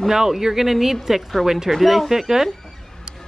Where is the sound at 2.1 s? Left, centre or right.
Centre.